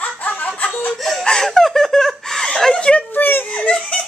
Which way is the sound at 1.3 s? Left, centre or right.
Centre.